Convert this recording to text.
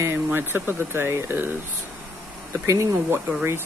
And my tip of the day is, depending on what your reason.